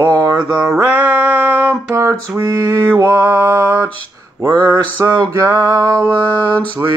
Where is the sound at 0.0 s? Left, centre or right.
Right.